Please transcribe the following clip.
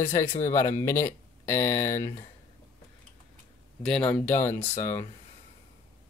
It takes me about a minute and then I'm done. So.